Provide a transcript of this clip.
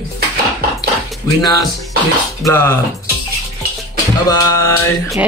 Winas Mix Vlog. Bye-bye.